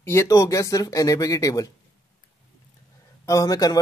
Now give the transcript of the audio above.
ये तो हो गया सिर्फ NAP की टेबल। अब हमें कन्वर्ट।